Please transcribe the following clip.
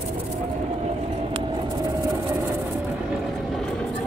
(no speech)